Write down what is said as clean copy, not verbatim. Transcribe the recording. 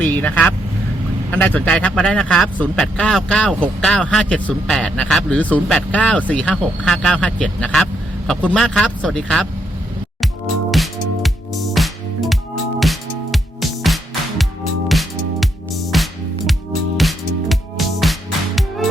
ปีนะครับ ท่านใดสนใจทักมาได้นะครับ 0899695708 นะครับ หรือ 0894565957 นะครับ ขอบคุณมากครับ สวัสดีครับ